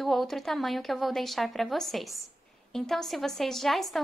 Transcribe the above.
Do outro tamanho que eu vou deixar para vocês. Então, se vocês já estão